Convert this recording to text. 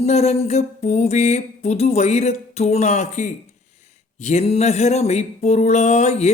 பொன்னரங்கப் பூவே புது வைரத் தூணாகி என்னகர மெய்ப்பொருளா.